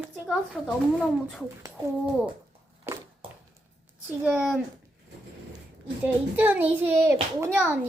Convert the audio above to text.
찍어서 너무너무 좋고 지금 이제 2025년.